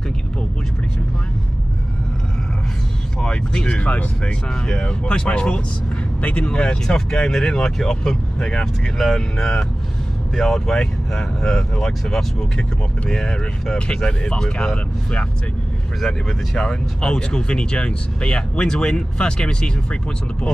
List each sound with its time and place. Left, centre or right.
3.2 s speech: centre
4.5 s speech: centre
5.0 s speech: left
6.6 s speech: centre
16.0 s speech: centre